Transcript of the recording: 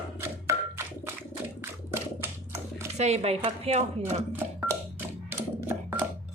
ใส่ใบผักแพรวพี่น้อง